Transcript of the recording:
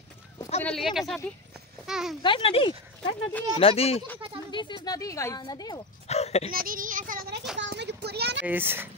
उसको बिना लिए कैसे आती? गाइस नदी, गाइस नदी, नदी, This is नदी गाइस। नदी हो, नदी नहीं, ऐसा लग रहा है कि गांव में जो पुरिया ना। इस।